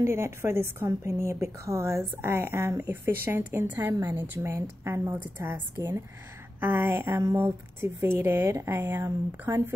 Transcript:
Candidate for this company because I am efficient in time management and multitasking. I am motivated, I am confident.